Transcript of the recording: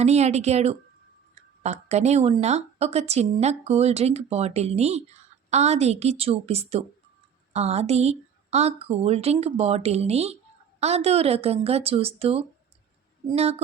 అని అడిగాడు పక్కనే ఉన్న ఒక చిన్న కూల్ డ్రింక్ బాటిల్ని ఆదికి చూపిస్తూ. ఆది ఆ కూల్ డ్రింక్ బాటిల్ని అదో రకంగా చూస్తూ, నాకు.